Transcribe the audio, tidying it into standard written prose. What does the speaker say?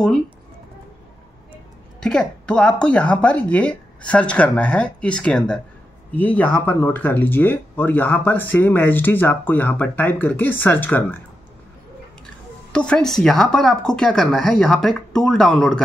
ठीक है, तो आपको यहाँ पर ये सर्च करना है इसके अंदर, ये यहाँ पर नोट कर लीजिए और यहाँ पर same as it is आपको यहाँ पर टाइप करके सर्च करना है। तो फ्रेंड्स यहाँ पर आपको क्या करना है, यहाँ पर एक टूल डाउनलोड